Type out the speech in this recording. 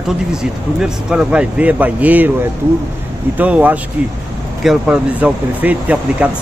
Cartão de visita. Primeiro, se o cara vai ver, é banheiro, é tudo. Então eu acho que quero parabenizar o prefeito ter aplicado.